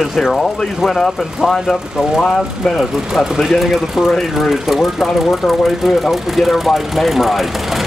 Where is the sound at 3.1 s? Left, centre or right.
Centre.